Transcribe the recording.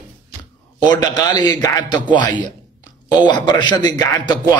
Oo dhaqaalihii gacanta ku haya, oo waxbarashadii gacanta ku.